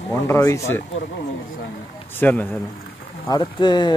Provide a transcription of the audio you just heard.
1.5 வயசு. சரிண்ணா சரிண்ணா. அடுத்து.